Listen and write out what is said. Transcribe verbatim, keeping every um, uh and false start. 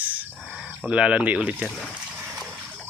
Maglalandi ulit yan.